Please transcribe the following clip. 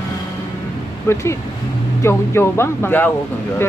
Berarti jauh-jauh banget Bang. Jauh, Kang.